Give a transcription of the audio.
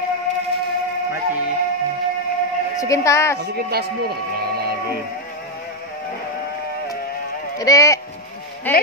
Mati. Masukin tas. Masukin tasmu, gimana lagi? Dede.